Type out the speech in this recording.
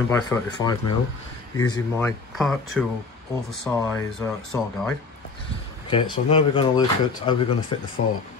By 35mm using my Park Tool oversize saw guide. Okay, so now we're going to look at how we're going to fit the fork.